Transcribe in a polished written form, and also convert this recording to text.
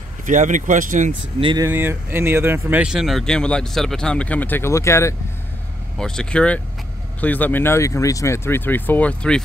If you have any questions, need any other information, or again would like to set up a time to come and take a look at it or secure it, please let me know. You can reach me at 334-3.